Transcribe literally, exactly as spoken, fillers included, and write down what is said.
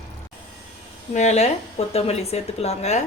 மேலே கொத்தமல்லி சேர்த்துக்கலாங்க.